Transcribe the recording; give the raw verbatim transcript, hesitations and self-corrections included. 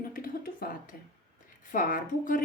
Підготувати фарбу.